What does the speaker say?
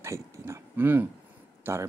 Theih tihna. Umm.